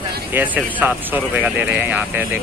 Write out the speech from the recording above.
ये सिर्फ 700 रुपये का दे रहे हैं यहाँ पे। देखो।